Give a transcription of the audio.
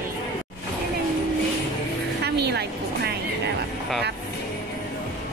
ถ้ามีรอยกุให้แบบ ครับ